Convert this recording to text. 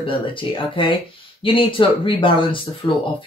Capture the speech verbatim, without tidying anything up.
Stability, okay? You need to rebalance the flow of